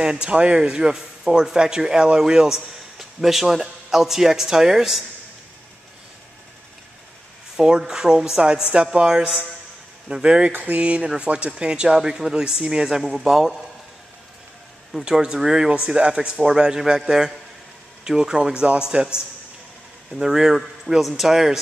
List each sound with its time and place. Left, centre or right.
0.0 s a man's voice: centre
7.5 s a man's voice: centre
10.5 s a sound: right
10.8 s a man's voice: right
15.0 s a man's voice: centre
20.2 s a man's voice: centre